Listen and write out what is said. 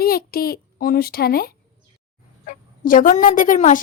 একটি অনুষ্ঠানে। জগন্নাথ দেবের মাসি।